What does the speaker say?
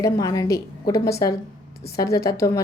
మానండి. కుటుంబ సరదతత్వం.